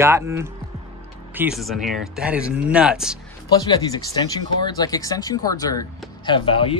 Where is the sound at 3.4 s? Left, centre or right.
Centre.